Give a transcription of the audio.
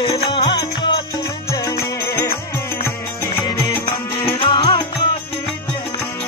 मंदरां जोत जले, तेरे मंदरां जोत जले।